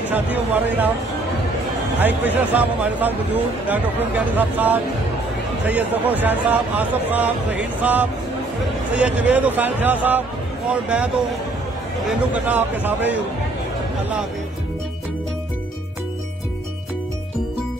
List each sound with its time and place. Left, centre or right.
0.1 s a man's voice: centre
2.0 s a man's voice: centre
12.1 s a man's voice: centre